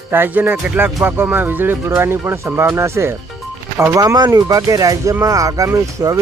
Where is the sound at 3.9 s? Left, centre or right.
Right.